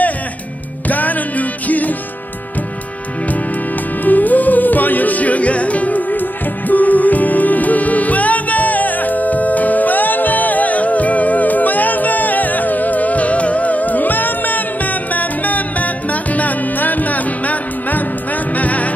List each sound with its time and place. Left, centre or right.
0.8 s music: left
4.0 s music: left